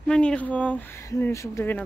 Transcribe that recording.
Maar in ieder geval, nu is op de weer.